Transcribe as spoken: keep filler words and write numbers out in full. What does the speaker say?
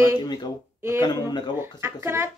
Qimii qabu. Akka nama humna qabu akkas akkas. Akkanaatti.